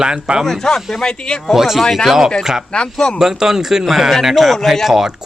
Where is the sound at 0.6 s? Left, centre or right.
Left.